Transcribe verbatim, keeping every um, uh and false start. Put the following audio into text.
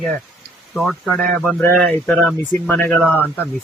ತೋಟ ಕಡೆ ಬಂದ್ರೆ ಈ ತರ ಮಿಸಿನ್ ಮನೆಗಳ ಅಂತ.